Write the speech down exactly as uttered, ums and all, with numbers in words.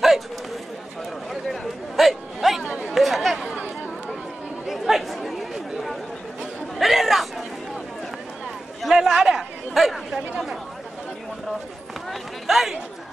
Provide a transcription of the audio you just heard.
Hey! Hey! Hey! Hey! இல்ல இல்ல ஆடு. Hey! Hey!